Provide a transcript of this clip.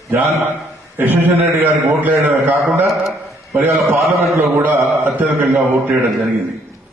యశస్విని రెడ్డి గారికి ఓట్లు వేయడమే కాకుండా మరి అలా పార్లమెంట్ లో కూడా అత్యధికంగా ఓట్లు వేయడం జరిగింది.